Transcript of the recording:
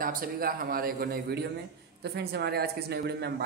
आप सभी का हमारे एक नई वीडियो में। तो फ्रेंड्स, हमारे आज की इस नई वीडियो में हम